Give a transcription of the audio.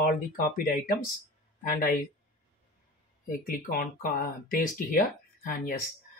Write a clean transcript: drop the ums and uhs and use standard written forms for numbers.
All the copied items, and I click on paste here, and yes.